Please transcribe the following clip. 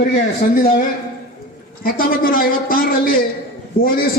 ಇವರಿಗೆ ಸಂದಿದ್ದಾವೆ. 1956ರಲ್ಲಿ ಬೋಧಿ.